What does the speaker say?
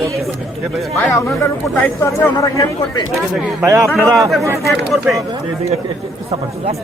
ভাই, ওনাদের উপর দায়িত্ব আছে, ওনারা ক্যাম্প করবে। ভাইয়া, আপনারা ক্যাম্প করবে।